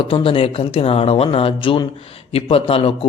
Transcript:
21ನೇ ಕಂತಿನ ಹಣವನ್ನು ಜೂನ್ 24.